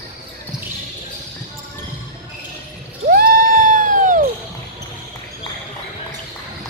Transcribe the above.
Woo!